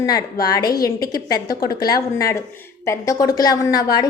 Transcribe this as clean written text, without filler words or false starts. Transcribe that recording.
వాడే ఇంటికి పెద్ద కొడుకులా ఉన్నాడు. పెద్ద కొడుకులా ఉన్నవాడు.